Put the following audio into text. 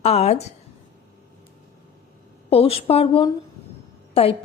আজ পৌষ পার্বণ, তাই।